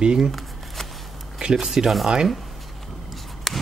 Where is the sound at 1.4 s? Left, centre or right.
Centre.